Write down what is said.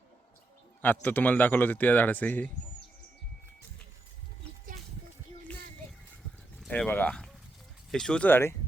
आत्ता तुम्हाला दाखवलं होतं त्या झाडाचं हे. हे बघा, हे शोचं झाड आहे.